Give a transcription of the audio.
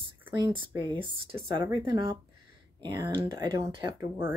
Clean space to set everything up, and I don't have to worry.